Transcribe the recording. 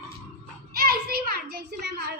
ए, ऐसे ही मार जैसे मैं मार।